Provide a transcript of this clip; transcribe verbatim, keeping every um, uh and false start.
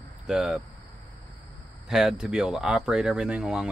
The pad to be able to operate everything along with.